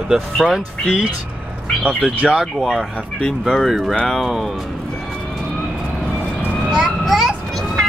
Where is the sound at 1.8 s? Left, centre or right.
Centre.